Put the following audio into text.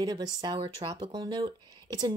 Bit of a sour tropical note. It's a